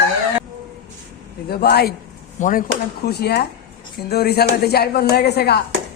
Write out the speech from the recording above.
কিন্তু ভাই মনে অনেক খুশি, হ্যাঁ, কিন্তু রিসাল ভাই চার পান হয়ে গেছে গা।